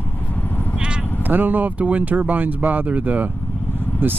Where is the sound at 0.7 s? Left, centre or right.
Centre.